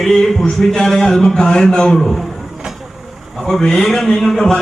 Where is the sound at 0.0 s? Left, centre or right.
Centre.